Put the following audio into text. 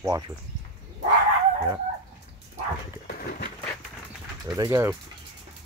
Watch her. Yeah. There they go.